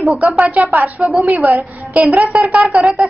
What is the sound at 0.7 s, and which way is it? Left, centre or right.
A child's voice, right.